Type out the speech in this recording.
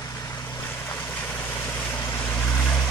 (no speech)